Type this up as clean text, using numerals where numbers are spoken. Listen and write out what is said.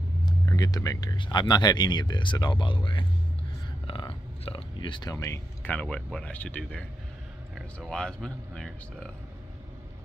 Or get the Michter's. I've not had any of this at all, by the way. So you just tell me kind of what I should do there. There's the Wiseman. There's the